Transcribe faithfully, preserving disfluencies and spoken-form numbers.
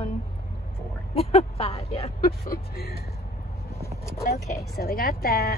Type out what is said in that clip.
Four. Five, yeah. Okay, so we got that.